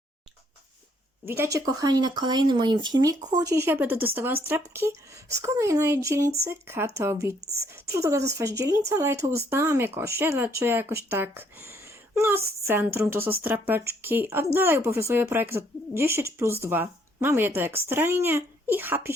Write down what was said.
Witajcie, kochani, na kolejnym moim filmiku. Dzisiaj będę dostawała strapki z kolejnej dzielnicy Katowic. Trudno nazwać dzielnicę, ale ja to uznałam jako osiedle, czy jakoś tak. No, z centrum to są strapeczki, a dalej obowiązuje projekt 10 plus 2. Mamy jedną ekstra linię i happy.